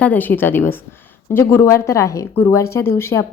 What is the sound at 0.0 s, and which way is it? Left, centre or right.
A woman's voice, centre.